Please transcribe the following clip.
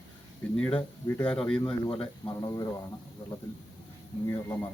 പിന്നീട് വീട്ടുകാരറിയുന്നത് ഇതുപോലെ മരണവിവരമാണ്, വെള്ളത്തിൽ മുങ്ങിയുള്ള മരണം.